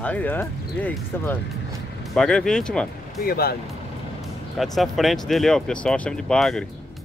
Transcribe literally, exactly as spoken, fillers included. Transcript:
Bagre, hã? E aí, o que você tá falando? Bagre é vinte, mano. Por que bagre? Por causa dessa frente dele, ó. O pessoal chama de bagre.